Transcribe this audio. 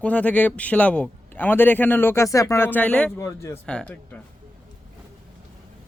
কোথা থেকে সেলাবো? আমাদের এখানে লোক আছে, আপনারা চাইলে। গর্জিয়াস। হ্যাঁ। প্রত্যেকটা।